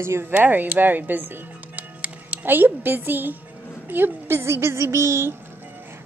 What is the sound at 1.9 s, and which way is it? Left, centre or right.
Music, right.